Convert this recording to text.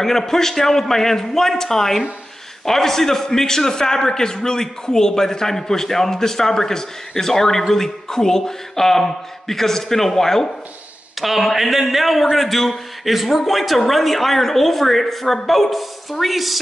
I'm gonna push down with my hands one time. Obviously, make sure the fabric is really cool by the time you push down. This fabric is already really cool because it's been a while. And then now what we're gonna do is we're going to run the iron over it for about 3